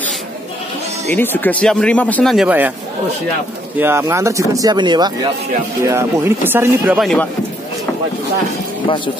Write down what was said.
Ini juga siap menerima pesanan ya Pak ya? Oh siap. Ya, mengantar juga siap ini ya Pak? Siap, siap. Ya, wah ini besar, ini berapa ini Pak? 4 juta. 4 juta.